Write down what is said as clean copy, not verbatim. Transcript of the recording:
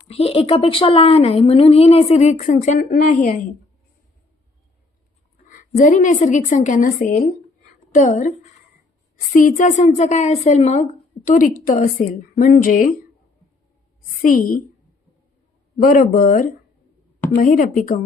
ही एकापेक्षा लहान आहे, म्हणून ही नैसर्गिक संख्या नाही आहे. जरी नैसर्गिक संख्या नसेल तर सीचा संच काय असेल मग? तो रिक्त असेल. म्हणजे सी बरोबर महिरपी.